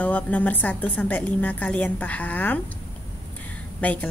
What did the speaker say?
Jawab nomor 1 sampai 5 kalian paham? Baiklah.